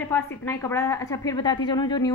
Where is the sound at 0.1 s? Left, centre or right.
Centre.